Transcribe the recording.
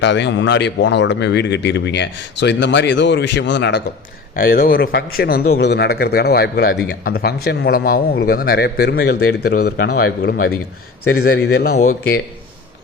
கட்டாதீங்க, முன்னாடியே போன வருடமே வீடு கட்டியிருப்பீங்க. ஸோ இந்த மாதிரி ஏதோ ஒரு விஷயம் வந்து நடக்கும். ஏதோ ஒரு ஃபங்க்ஷன் வந்து உங்களுக்கு நடக்கிறதுக்கான வாய்ப்புகள் அதிகம். அந்த ஃபங்க்ஷன் மூலமாகவும் உங்களுக்கு வந்து நிறைய பெருமைகள் தேடி தருவதற்கான வாய்ப்புகளும் அதிகம். சரி சார், இதெல்லாம் ஓகே.